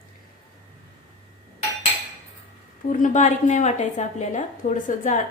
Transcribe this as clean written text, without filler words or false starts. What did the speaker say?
पूर्ण बारीक नाही वाटायचं आपल्याला, थोडंसं.